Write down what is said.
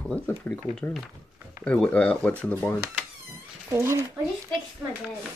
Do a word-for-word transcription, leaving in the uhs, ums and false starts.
Well, that's a pretty cool journal. Hey, what, uh, what's in the barn? I just fixed my bed.